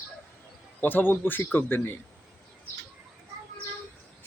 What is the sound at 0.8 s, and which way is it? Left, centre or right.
Speech, left.